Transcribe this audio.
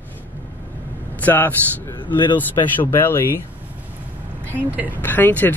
Zarf's little special belly. Painted. Painted